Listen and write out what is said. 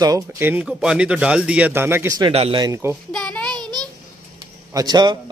तो इनको पानी तो डाल दिया, दाना किसने डालना है इनको? दाना ही नहीं। अच्छा।